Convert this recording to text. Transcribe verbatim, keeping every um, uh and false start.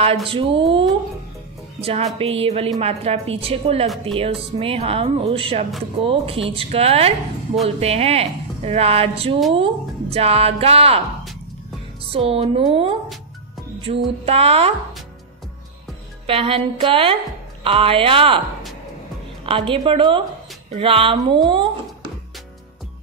राजू, जहाँ पे ये वाली मात्रा पीछे को लगती है उसमें हम उस शब्द को खींचकर बोलते हैं। राजू जागा, सोनू जूता पहनकर आया। आगे बढ़ो। रामू।